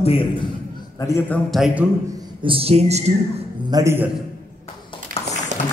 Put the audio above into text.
பேர் Nadigar Thilagam title is changed to Nadigar.